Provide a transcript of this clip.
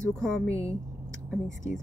Will call me, I mean, excuse